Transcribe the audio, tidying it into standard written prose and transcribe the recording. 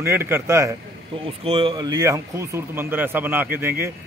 Donate करता है तो उसको लिए हम खूबसूरत मंदिर ऐसा बना के देंगे।